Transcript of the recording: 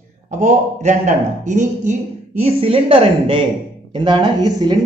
അപ്പോൾ രണ്ടെണ്ണം. ഇനി ഈ സിലിണ്ടറിന്റെ എന്താണ്? ഈ സിലിണ്ടർ.